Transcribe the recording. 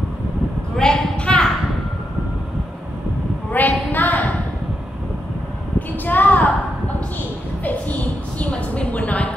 Grandpa, grandma. Good job. Ok, vậy thì khi mà chúng mình muốn nói